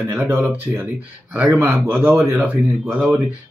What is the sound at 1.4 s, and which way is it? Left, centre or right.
Speech, right.